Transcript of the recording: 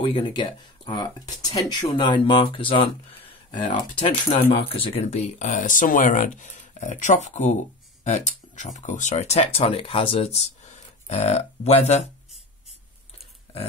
We're going to get our potential 9 markers on. Our potential 9 markers are going to be somewhere around tectonic hazards, weather,